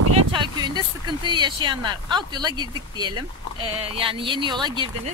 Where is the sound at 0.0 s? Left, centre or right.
Right.